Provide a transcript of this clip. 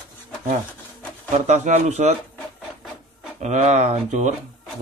Nah, kertasnya luset, nah, hancur.